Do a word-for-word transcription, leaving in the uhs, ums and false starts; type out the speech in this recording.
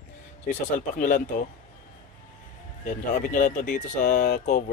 So isasalpak nyo lang to. Yan, kakabit nyo lang to dito sa cover.